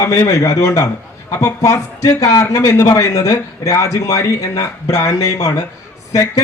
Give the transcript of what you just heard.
സമയം വൈകും, അതുകൊണ്ടാണ്. അപ്പൊ ഫസ്റ്റ് കാരണം എന്ന് പറയുന്നത് രാജകുമാരി എന്ന ബ്രാൻഡ് നെയിമാണ്. സെക്കൻഡ്.